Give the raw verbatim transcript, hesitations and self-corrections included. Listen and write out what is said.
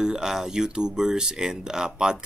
uh, YouTubers and uh, podcasters.